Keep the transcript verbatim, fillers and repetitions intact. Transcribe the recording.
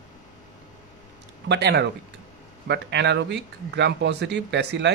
But anaerobic but anaerobic gram positive bacilli.